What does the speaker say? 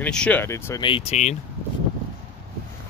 And it should. It's an 18.